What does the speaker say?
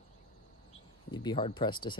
You'd be hard-pressed to